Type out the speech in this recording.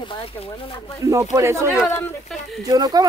Vaya, qué bueno. No, por eso yo no como.